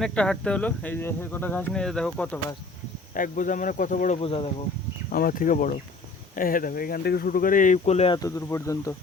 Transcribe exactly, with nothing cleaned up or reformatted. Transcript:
অনেকটা হাঁটতে হলো। এই যে কটা ঘাস নিয়ে দেখো কত ঘাস, এক বোঝা মানে কত বড় বোঝা দেখো, আমার থেকে বড়। এই দেখো এখান থেকে শুরু করে এই কোলে এত দূর পর্যন্ত।